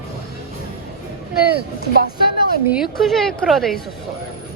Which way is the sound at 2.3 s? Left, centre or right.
Left.